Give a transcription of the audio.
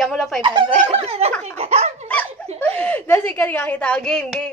Mo lang 500. Nasi ka kita. Game, game.